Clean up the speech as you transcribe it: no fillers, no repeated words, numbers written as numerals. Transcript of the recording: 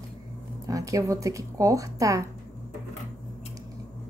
Então, aqui eu vou ter que cortar.